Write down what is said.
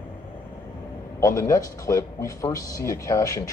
On the next clip, we first see Akash and